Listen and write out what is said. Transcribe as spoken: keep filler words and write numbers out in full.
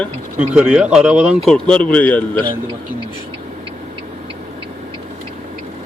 Yukarıya. Arabadan korktular, buraya geldiler. Geldi bak, yine düştü.